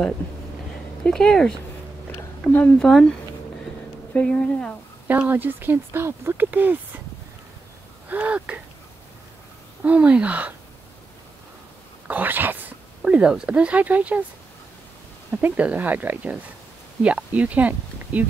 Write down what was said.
But who cares? I'm having fun figuring it out. Y'all, I just can't stop. Look at this. Look. Oh my god. Gorgeous. What are those? Are those hydrangeas? I think those are hydrangeas. Yeah, you can't.